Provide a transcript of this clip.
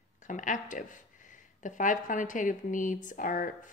Come active. The five connotative needs are